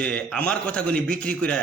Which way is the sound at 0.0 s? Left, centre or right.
Centre.